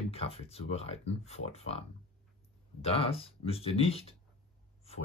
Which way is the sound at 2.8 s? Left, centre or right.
Centre.